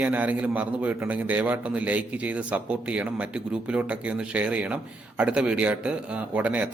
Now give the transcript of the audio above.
ആരെങ്കിലും മറന്നുപോയിട്ടുണ്ടെങ്കിൽ ദയവായിട്ടൊന്ന് ലൈക്ക് ചെയ്ത് സപ്പോർട്ട് ചെയ്യണം. മറ്റ് ഗ്രൂപ്പിലോട്ടൊക്കെ ഒന്ന് ഷെയർ ചെയ്യണം. അടുത്ത വീഡിയോ ആയിട്ട് ഉടനെ എത്താം.